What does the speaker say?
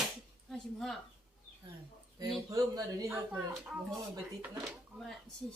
55 แต่เพิ่มนะเดี๋ยวนี้เฮ้ยเลยมันห้องมันไปติดนะ ประมาณ